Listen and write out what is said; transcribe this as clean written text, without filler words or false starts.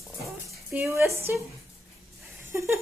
পিউ এসছে।